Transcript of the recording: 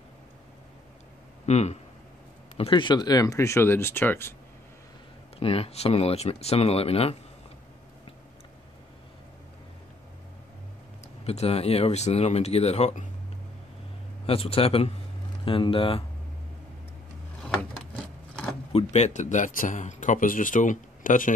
I'm pretty sure they're just chokes. But anyway, someone will let me know. But yeah, obviously they're not meant to get that hot. That's what's happened, and I would bet that that copper's just all touching.